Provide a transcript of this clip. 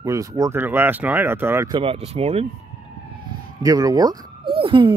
Was working it last night. I thought I'd come out this morning, give it a work. Ooh.